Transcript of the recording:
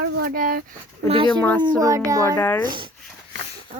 Border. ওদিকে mushroom border.